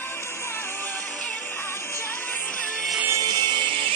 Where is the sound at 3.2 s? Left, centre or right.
Right.